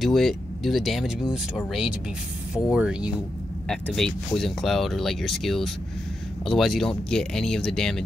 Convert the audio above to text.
Do the damage boost or rage before you activate Poison Cloud or like your skills. Otherwise, you don't get any of the damage.